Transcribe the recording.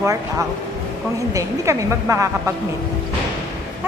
Workout. Kung hindi, hindi kami makakapag-meet.